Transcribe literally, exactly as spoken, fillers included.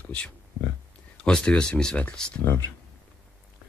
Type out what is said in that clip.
Kuću. Da. Ostavio sam i svetlost. Dobro.